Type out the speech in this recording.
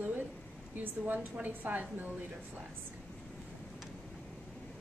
Fluid, use the 125 milliliter flask.